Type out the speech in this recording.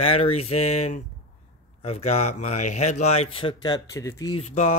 Batteries in. I've got my headlights hooked up to the fuse box.